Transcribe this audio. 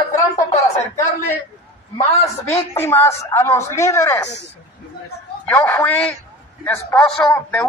Trampa para acercarle más víctimas a los líderes. Yo fui esposo de